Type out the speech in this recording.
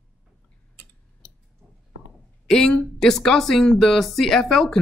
In discussing the CFL